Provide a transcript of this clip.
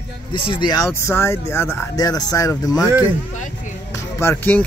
This is the outside, the other side of the market. Parking.